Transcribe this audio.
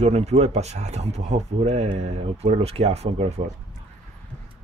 Giorno in più è passato un po', oppure lo schiaffo è ancora forte.